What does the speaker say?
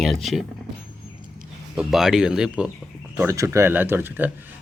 ஆச்சு. இப்போ பாடி வந்து இப்போது தொடச்சுட்டா, எல்லாம் தொடச்சுட்டா.